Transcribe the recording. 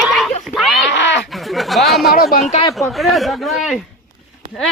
વાહ, મારો બંકાએ પકડ્યો ઝઘડાય.